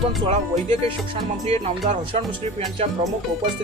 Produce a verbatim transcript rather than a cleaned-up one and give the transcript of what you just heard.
सोहळा वैद्यकीय शिक्षण मंत्री नामदार हसन मुश्रीफ यांच्या प्रमुख उपस्थितीत.